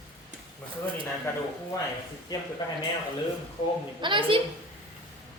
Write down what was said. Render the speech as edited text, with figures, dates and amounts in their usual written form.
เมื่อคืนนี่นะกระดูกผู้ไหวสิเทียบคือไปให้แมวก็ลืมโค้มนี่ มานั่งสิ